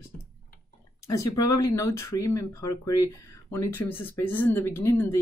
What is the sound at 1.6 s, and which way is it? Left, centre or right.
Speech, centre.